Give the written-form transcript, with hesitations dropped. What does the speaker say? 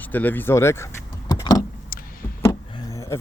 Telewizorek.